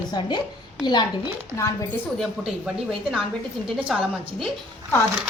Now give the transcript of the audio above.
అండి. ఇలాంటివి నానబెట్టేసి ఉదయం పూట ఇవ్వండి. ఇవైతే నానబెట్టి తింటేనే చాలా మంచిది కాదు.